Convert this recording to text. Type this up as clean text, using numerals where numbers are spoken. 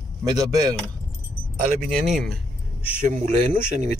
מדבר על הבניינים שמולנו, שאני